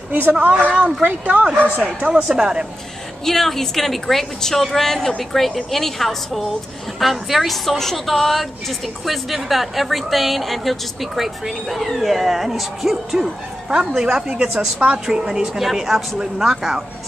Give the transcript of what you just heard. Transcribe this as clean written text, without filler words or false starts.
He's an all-around great dog, you say. Tell us about him. You know, he's going to be great with children. He'll be great in any household. Very social dog, just inquisitive about everything, and he'll just be great for anybody. Yeah, and he's cute, too. Probably after he gets a spa treatment, he's going to be absolute knockout.